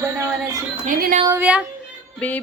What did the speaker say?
બનાવવાના છે. હેની ના આવ્યા બે.